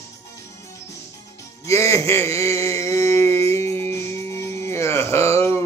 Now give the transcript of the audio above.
Yeah.